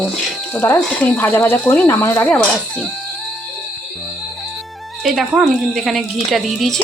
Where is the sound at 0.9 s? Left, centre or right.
Left.